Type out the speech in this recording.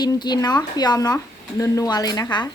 กินกินเนาะพี่ออมเนาะนัวๆเลยนะคะ